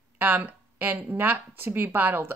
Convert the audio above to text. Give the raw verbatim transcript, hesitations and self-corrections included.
Um, and not to be bottled.